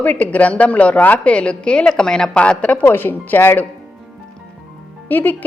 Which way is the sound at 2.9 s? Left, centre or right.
Left.